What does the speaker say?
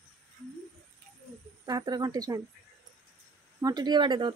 ତା ହାତରେ ଘଣ୍ଟି ଛୁଆଁ, ଘଣ୍ଟି ଟିକେ ବାଡ଼େଇ ଦବ।